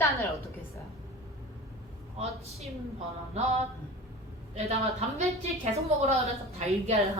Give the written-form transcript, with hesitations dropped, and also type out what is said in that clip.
식단을 어떻게 했어요? 아침 바나나에다가 단백질 계속 먹으라 그래서 달걀.